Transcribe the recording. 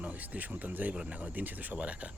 স্ত্রী সন্তান যাই বলেন না কেন, দিন শেষে সবার একা।